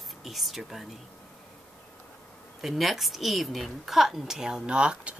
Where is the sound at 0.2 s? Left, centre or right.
Centre.